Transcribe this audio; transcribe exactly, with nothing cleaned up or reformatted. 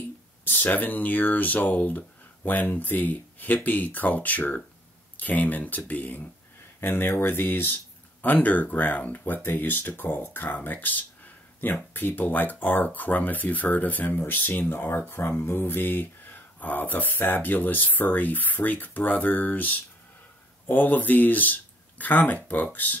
Seven years old when the hippie culture came into being, and there were these underground, what they used to call comics. You know, people like R. Crumb, if you've heard of him or seen the R. Crumb movie, uh, the Fabulous Furry Freak Brothers, all of these comic books.